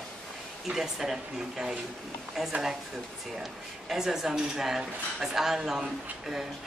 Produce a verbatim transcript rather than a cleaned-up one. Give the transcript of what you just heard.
Ide szeretnénk eljutni. Ez a legfőbb cél. Ez az, amivel az állam.